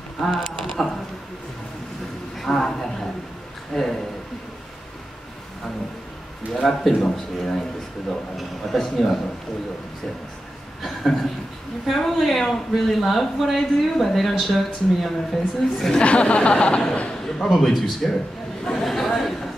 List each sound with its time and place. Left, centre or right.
0.2 s speech: centre
2.3 s a man's voice: centre
6.5 s a woman's voice: centre
11.9 s a woman's voice: centre
16.0 s a man's voice: left
17.4 s speech: centre
18.7 s chatter: centre